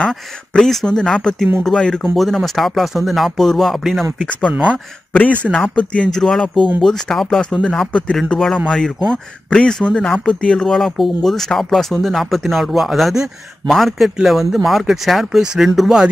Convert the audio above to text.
Price வந்து 43 ரூபா இருக்கும்போது நம்ம ஸ்டாப் லாஸ் வந்து 40 ரூபா அப்படின்னு நம்ம ஃபிக்ஸ் பண்ணோம். ப்ரைஸ் 45 ரூபால போகும்போது ஸ்டாப் லாஸ் வந்து 42 ரூபால மாறி இருக்கும். ப்ரைஸ் வந்து 47 ரூபால போகும்போது ஸ்டாப் லாஸ் வந்து 44 ரூபா. அதாவது மார்க்கெட்டில் வந்து market share price 2 ரூபா.